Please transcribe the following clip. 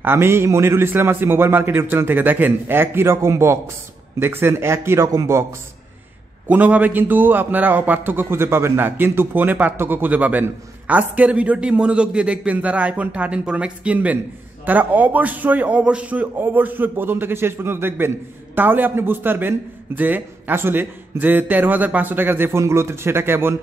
আমি মনিরুল ইসলাম আছি mobile market YouTube channel থেকে। দেখেন একই রকম বক্স, দেখছেন একই রকম বক্স, কোনোভাবে কিন্তু আপনারা অপার্থক্য খুঁজে পাবেন না, কিন্তু ফোনে পার্থক্য খুঁজে পাবেন। আজকের ভিডিওটি মনোযোগ দিয়ে দেখবেন। যারা iPhone 13 Pro Max কিনবেন তারা অবশ্যই অবশ্যই অবশ্যই প্রথম থেকে শেষ পর্যন্ত দেখবেন, তাহলে আপনি বুঝতে পারবেন যে আসলে যে 13,500 টাকার যে ফোনগুলো সেটা কেমন।